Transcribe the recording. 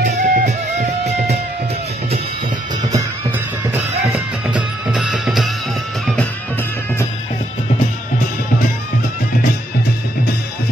(no speech)